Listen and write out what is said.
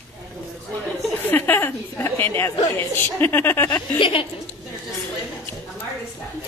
That panda has an itch. They're just swimming.